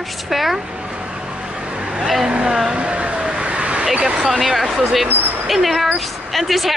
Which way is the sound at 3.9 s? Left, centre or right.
Right.